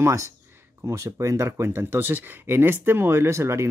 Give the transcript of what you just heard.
Más, como se pueden dar cuenta. Entonces, en este modelo de celular y en